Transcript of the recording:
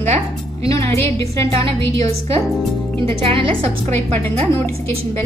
இன்னும் நிறைய டிஃப்ரெண்ட்டான வீடியோஸ்க்கு இந்த சேனலை சப்ஸ்கிரைப் பண்ணுங்கள். Notification bell.